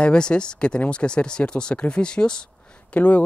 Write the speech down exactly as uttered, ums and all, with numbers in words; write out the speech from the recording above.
Hay veces que tenemos que hacer ciertos sacrificios que luego